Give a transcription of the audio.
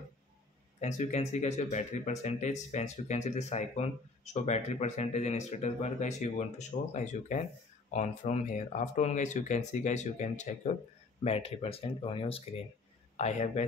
Friends, you can see guys your battery percentage. Friends, you can see this icon show battery percentage in status bar guys. You want to show guys, you can on from here. After on guys, you can see guys, you can check your battery percent on your screen. I have guys.